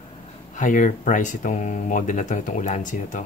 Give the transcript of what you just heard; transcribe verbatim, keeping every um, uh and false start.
Higher price itong model na to, itong Ulanzi na to.